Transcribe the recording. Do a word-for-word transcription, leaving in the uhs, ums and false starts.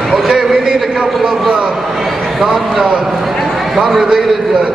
Okay, we need a couple of uh, non, uh, non-related uh,